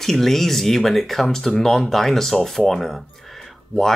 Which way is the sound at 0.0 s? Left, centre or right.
Centre.